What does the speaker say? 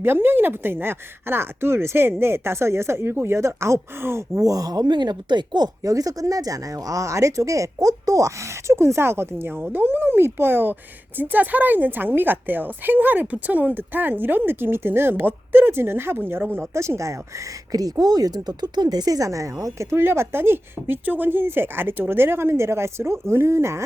몇 명이나 붙어 있나요? 하나, 둘, 셋, 넷, 다섯, 여섯, 일곱, 여덟, 아홉. 우와, 9명이나 붙어 있고 여기서 끝나지 않아요. 아, 아래쪽에 꽃도 아주 근사하거든요. 너무너무 이뻐요. 진짜 살아있는 장미 같아요. 생화를 붙여놓은 듯한 이런 느낌이 드는 멋들어지는 화분 여러분 어떠신가요? 그리고 요즘 또 투톤 대세잖아요. 이렇게 돌려봤더니 위쪽은 흰색, 아래쪽으로 내려가면 내려갈수록 은은한